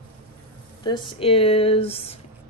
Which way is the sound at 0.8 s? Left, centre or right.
Centre.